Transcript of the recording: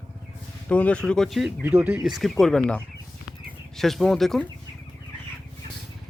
তো বন্ধুরা, শুরু করছি, ভিডিওটি স্কিপ করবেন না, শেষ পর্যন্ত দেখুন।